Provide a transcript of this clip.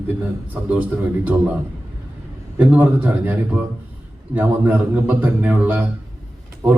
ഇതിന് സന്തോഷത്തിന് വേണ്ടിയിട്ടുള്ളതാണ് എന്ന് പറഞ്ഞിട്ടാണ് ഞാൻ വന്ന് ഇറങ്ങുമ്പോൾ തന്നെയുള്ള.